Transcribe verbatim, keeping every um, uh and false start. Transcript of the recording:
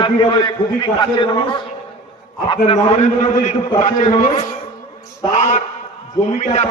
বলে খুবই কাছের মানুষ, আপনার নরেন্দ্র মোদীর খুব কাছের মানুষ, তার জমিটা।